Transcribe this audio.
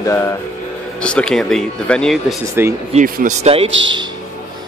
Just looking at the venue, this is the view from the stage.